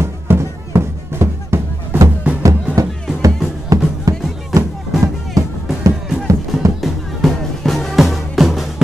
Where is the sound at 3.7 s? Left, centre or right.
Right.